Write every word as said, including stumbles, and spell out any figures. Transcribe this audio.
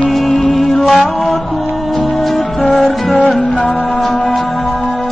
Bila ku terkenang.